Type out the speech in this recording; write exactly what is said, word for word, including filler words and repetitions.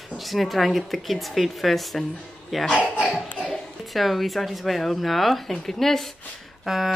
Just gonna try and get the kids fed first and yeah. So he's on his way home now, thank goodness. Uh,